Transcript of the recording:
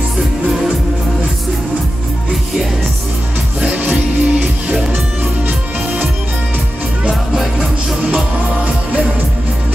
Würdest du mich jetzt verkriechen? Dabei komm schon morgen.